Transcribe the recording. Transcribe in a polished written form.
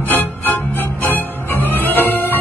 (no speech)